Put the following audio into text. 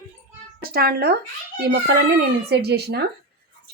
స్టాండ్లో ఈ మొక్కలన్నీ నేను సెట్ చేసిన.